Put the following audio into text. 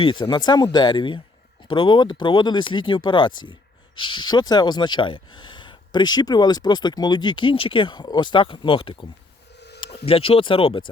Дивіться, на цьому дереві проводились літні операції. Що це означає? Прищіплювались просто молоді кінчики ось так ногтиком. Для чого це робиться?